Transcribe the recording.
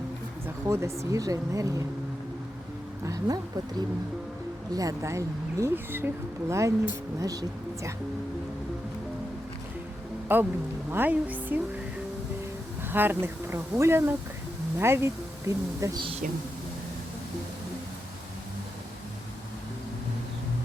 Заходить свіжа енергія. А нам потрібно для дальніших планів на життя. Обнімаю всіх, гарних прогулянок навіть під дощем.